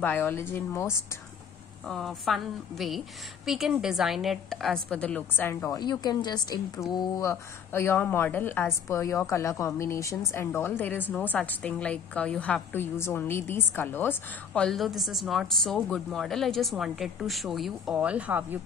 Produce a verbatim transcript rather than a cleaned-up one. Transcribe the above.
Biology in most uh, fun way. We can design it as per the looks and all. You can just improve uh, your model as per your color combinations and all. There is no such thing like uh, you have to use only these colors. Although this is not so good model, I just wanted to show you all how you